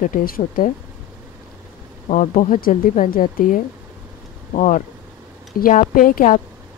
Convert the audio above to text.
का टेस्ट होता है और बहुत जल्दी बन जाती है। और यहाँ पे कि आप।